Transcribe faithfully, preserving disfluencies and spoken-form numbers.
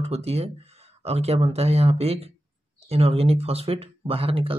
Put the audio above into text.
होती है और क्या बनता है यहाँ पे एक इनऑर्गेनिक फॉस्फेट बाहर निकल।